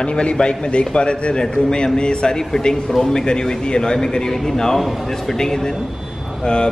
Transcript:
पुरानी वाली बाइक में देख पा रहे थे रेट्रो में हमने ये सारी फिटिंग क्रोम में करी हुई थी, एलॉय में करी हुई थी। Now this fitting is in.